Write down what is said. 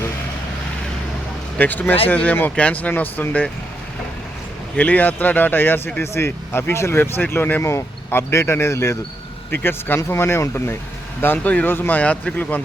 Text message ఏమో cancel అని వస్తుండే. heliyatra.irctc official వెబ్సైట్లోనేమో update అనేది లేదు. టికెట్స్ కన్ఫర్మ్ అనే ఉంటున్నాయి. దాంతో ఈరోజు మా యాత్రికులు కొంత.